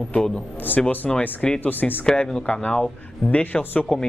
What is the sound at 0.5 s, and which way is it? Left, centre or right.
Speech, left.